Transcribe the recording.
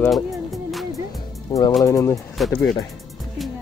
ഇതാണ് നമ്മളതിനൊന്ന് സെറ്റപ്പ് ചെയ്യട്ടെ.